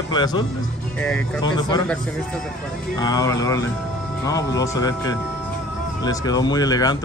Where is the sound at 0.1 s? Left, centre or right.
Centre.